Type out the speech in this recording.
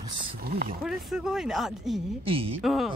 すごいよ。これすごいね。あ、いい？いい？うん。